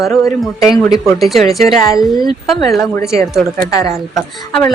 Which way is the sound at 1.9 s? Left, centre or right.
Centre.